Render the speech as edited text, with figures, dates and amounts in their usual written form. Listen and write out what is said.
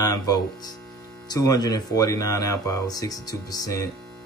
Volts, 249 amp hours, 62%.